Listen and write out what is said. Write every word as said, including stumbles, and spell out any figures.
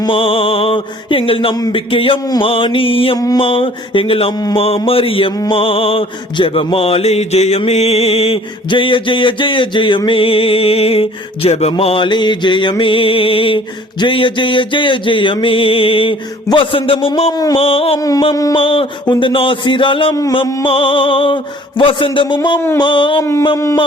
அம்மா, எங்கள் நம்பிக்கை அம்மா நீ அம்மா, எங்கள் அம்மா மரியம்மா. ஜெபமாலை ஜெயமே, ஜெய ஜெய ஜெய ஜெயமே. ஜெபமாலை ஜெயமே, ஜெய ஜெய ஜெய ஜெயமே. வசந்தமும் அம்மா அம்மம்மா, உந்தன் ஆசிரால் அம்மம்மா. வசந்தமும் அம்மா அம்மம்மா.